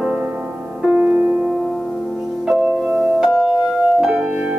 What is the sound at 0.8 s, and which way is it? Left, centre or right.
Music, right.